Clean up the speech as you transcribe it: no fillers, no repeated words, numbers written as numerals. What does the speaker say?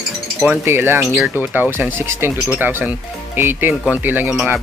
Konti lang, year 2016 to 2018, konti lang yung mga